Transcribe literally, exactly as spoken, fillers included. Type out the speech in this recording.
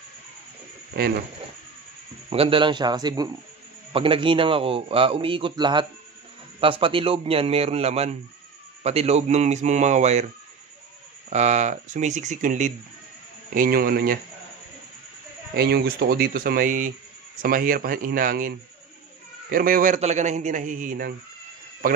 Ayan o. Maganda lang siya kasi pag naghinang ako, uh, umiikot lahat. Tapos pati loob niyan meron laman. Pati loob ng mismong mga wire, uh, sumisiksik yung lead. Ayan yung ano niya. Ayan yung gusto ko dito sa may sa mahirap hinangin. Pero may wire talaga na hindi nahihinang. Pag